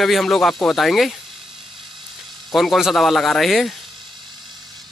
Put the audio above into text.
अभी हम लोग आपको बताएंगे कौन कौन सा दवा लगा रहे हैं।